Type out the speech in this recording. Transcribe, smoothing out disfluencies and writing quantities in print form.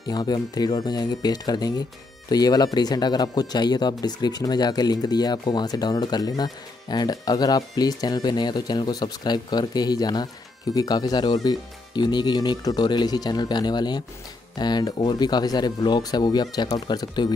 यहाँ पे हम 3 डॉट में जाएंगे, पेस्ट कर देंगे। तो ये वाला प्रीसेट अगर आपको चाहिए तो आप डिस्क्रिप्शन में जाके लिंक दिया है, आपको वहाँ से डाउनलोड कर लेना। एंड अगर आप प्लीज़ चैनल पे नए हैं तो चैनल को सब्सक्राइब करके ही जाना, क्योंकि काफ़ी सारे और भी unique unique tutorial इसी चैनल पे आने वाले हैं। एंड और भी काफ़ी सारे व्लॉग्स हैं, वो भी आप चेकआउट कर सकते हो।